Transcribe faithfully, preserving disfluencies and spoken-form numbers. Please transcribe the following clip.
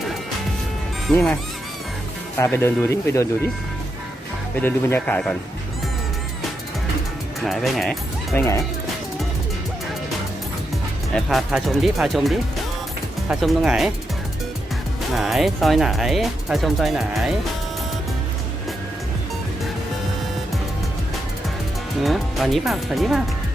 นี่มา พาไปเดินดูดิ ไปเดินดูดิ ไปเดินดูบรรยากาศก่อน ไหนไปไหน ไปไหน ไหนพาพาชมดิ พาชมดิ พาชมตรงไหน ไหน ซอยไหน พาชมซอยไหน อืมตอนนี้ป่ะตอนนี้ป่ะ